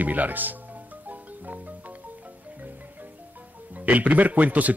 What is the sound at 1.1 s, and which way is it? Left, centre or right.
Music, right.